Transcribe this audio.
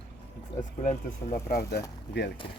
Więc eskulenty są naprawdę wielkie.